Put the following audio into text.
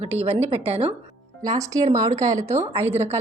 ఒకటి ఇవన్నీ పెట్టాను. లాస్ట్ ఇయర్ మామిడికాయలతో 5 రకాల.